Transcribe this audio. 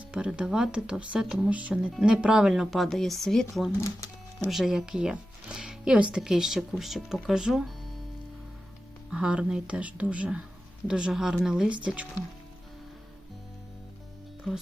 Передавати то все, тому що неправильно падає світло, ну, вже як є. І ось такий ще кущик покажу. Гарний теж дуже, дуже гарне листячко.